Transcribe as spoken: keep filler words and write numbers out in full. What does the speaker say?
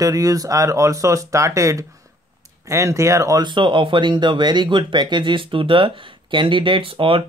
Interviews are also started, and they are also offering the very good packages to the candidates or.